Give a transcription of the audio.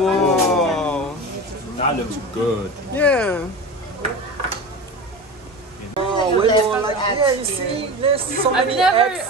Wow. That looks good. Yeah. Oh, we more like, yeah, you see, there's so many eggs.